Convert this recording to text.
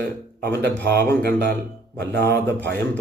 അവന്റെ ഭാവം കണ്ടാൽ വല്ലാതെ ഭയം.